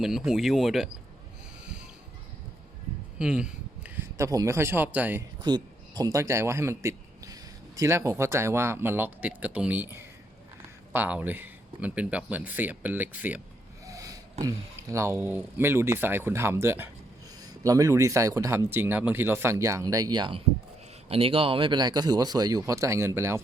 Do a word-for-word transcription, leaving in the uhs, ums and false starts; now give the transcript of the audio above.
เหมือนหูหิ้วมาด้วย อืม แต่ผมไม่ค่อยชอบใจ คือผมตั้งใจว่าให้มันติด ทีแรกผมเข้าใจว่ามันล็อกติดกับตรงนี้ เปล่าเลย มันเป็นแบบเหมือนเสียบเป็นเหล็กเสียบ อืม เราไม่รู้ดีไซน์คนทำด้วย เราไม่รู้ดีไซน์คนทำจริงนะ บางทีเราสั่งอย่างได้อีกอย่าง อันนี้ก็ไม่เป็นไรก็ถือว่าสวยอยู่เพราะจ่ายเงินไปแล้ว